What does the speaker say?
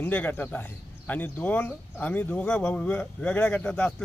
शिंदे गटात आहे आणि आम्ही दोघं भाऊ वेगळ्या गटात असल्या.